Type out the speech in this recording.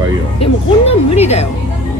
いいよ。でもこんなん無理だよ。